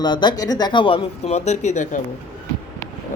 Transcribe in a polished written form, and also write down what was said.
দেখ, এটা দেখাবো আমি তোমাদেরকেই দেখাবো।